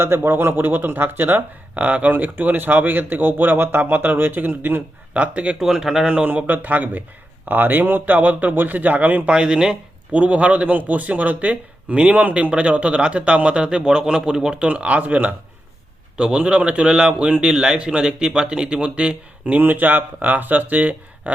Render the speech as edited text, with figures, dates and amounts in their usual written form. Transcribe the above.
বড় কোনো পরিবর্তন থাকছে না, কারণ একটুখানি স্বাভাবিকের থেকে ওপরে আবার তাপমাত্রা রয়েছে, কিন্তু দিন রাত থেকে একটুখানি ঠান্ডা ঠান্ডা অনুভবটা থাকবে। আর এই মুহূর্তে আপাতত বলছে যে আগামী 5 দিনে পূর্ব ভারত এবং পশ্চিম ভারতে মিনিমাম টেম্পারেচার অর্থাৎ রাতের তাপমাত্রাতে বড় কোনো পরিবর্তন আসবে না। তো বন্ধুরা, আমরা চলে এলাম উইন্ডির লাইভ সিগন্যাল। দেখতেই পাচ্ছেন ইতিমধ্যে নিম্নচাপ আস্তে আস্তে।